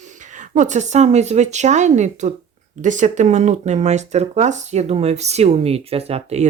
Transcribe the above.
Ну, це самий звичайний тут 10-минутний майстер-клас. Я думаю, всі вміють в'язати. І